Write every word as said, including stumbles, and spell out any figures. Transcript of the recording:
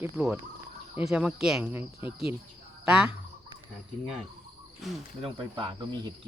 ก็บโหลดเดี๋ยวจะมาแกงให้ให้กินตา หากินง่าย อืม ไม่ต้องไปป่าก็มีเห็ดกิน